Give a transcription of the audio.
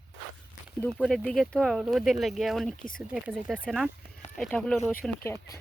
দুপুরের দিকে তো রোদের লেগে অনেক কিছু দেখা যাইতেছে না। এটা হলো রসুন ক্ষেত।